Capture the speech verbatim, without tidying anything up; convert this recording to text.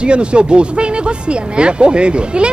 No seu bolso. Vem e negocia, né? Venha correndo. E